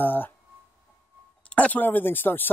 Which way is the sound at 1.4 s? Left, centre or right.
Left.